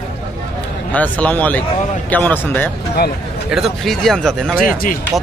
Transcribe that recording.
ভাই আসসালামু আলাইকুম, কেমন আছেন ভাইয়া? ভালো। এটা তো ফ্রিজিয়ান জাতের না ভাইয়া? জি। কত?